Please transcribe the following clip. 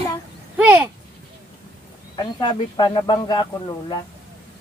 He. Ano sabi pa, nabangga ako, Lola.